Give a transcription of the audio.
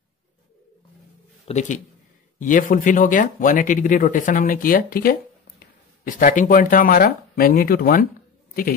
तो देखिए ये फुलफिल हो गया, 180 डिग्री रोटेशन हमने किया, ठीक है। स्टार्टिंग पॉइंट था हमारा मैग्नीट्यूड 1, ठीक है।